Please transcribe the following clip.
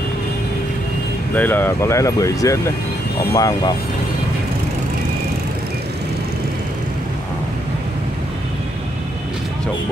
Đây là có lẽ là bưởi diễn đấy, họ mang vào. Chậu.